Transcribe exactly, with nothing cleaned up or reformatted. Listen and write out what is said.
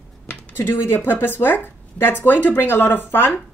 to do with your purpose work. That's going to bring a lot of fun.